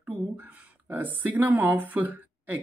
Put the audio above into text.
2 signum of x.